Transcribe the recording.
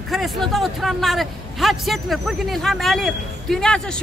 Kresloda oturanları həbs etmir. Bugün İlham Əliyev dünyaca.